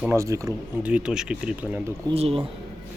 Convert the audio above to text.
У нас дві точки кріплення до кузова.